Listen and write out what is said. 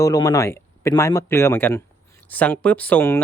ลงมาหน่อย เป็นไม้มะเกลือเหมือนกัน สั่งปุ๊บส่ง